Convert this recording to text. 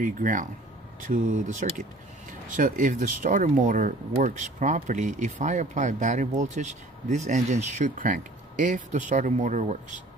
Ground to the circuit. So if the starter motor works properly, if I apply battery voltage, this engine should crank if the starter motor works.